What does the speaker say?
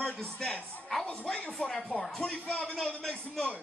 Heard the stats. I was waiting for that part. 25 and 0 to make some noise.